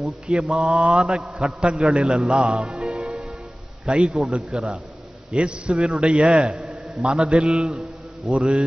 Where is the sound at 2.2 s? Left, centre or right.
Right.